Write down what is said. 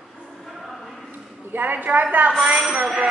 You gotta drive that line, Barbara.